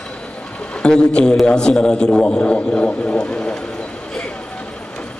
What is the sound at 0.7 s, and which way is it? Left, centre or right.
A man's voice, centre.